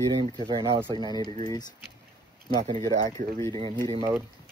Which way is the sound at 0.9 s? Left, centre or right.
Centre.